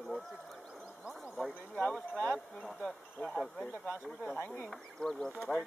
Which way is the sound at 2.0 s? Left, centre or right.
Left.